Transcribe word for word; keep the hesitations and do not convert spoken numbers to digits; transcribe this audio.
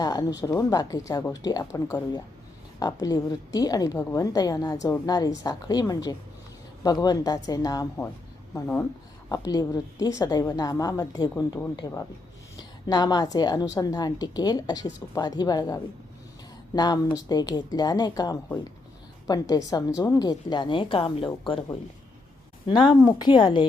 अनुसरून बाकीच्या गोष्टी आपण करूया. आपली वृत्ती आणि भगवंत यांना जोडणारी साखळी म्हणजे भगवंताचे नाम होय. म्हणून आपली वृत्ती सदैव नामामध्ये गुंतवून ठेवावी. नामाचे अनुसंधान टिकेल अशीच उपाधी बाळगावी. नाम नुसते घेतल्याने काम होईल, पण ते समजून घेतल्याने काम लवकर होईल. नाम मुखी आले.